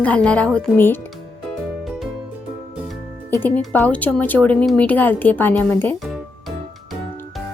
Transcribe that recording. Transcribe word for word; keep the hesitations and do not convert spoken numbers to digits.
घालणार आहोत मीठ. इथे मी पाव चम्मच एवढे मी मीठ घालते पाण्यामध्ये.